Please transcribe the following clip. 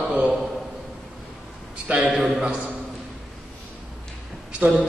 と伝えております。人に。